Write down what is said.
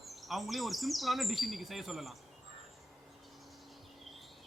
அவங்களையும் ஒரு சிம்பிளான டிஷ் இன்னைக்கு செய்ய சொல்லலாம்.